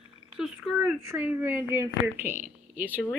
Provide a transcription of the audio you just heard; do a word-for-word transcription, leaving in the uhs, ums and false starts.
Subscribe to Train Van James thirteen. It's a real.